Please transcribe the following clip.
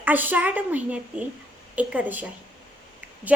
आषाढ महिन्यातील एकादशी आहे.